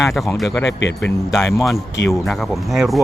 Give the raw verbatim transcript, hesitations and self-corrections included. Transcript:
เจ้าของเดิมก็ได้เปลี่ยนเป็น Diamond Grill นะครับผมให้ร่วม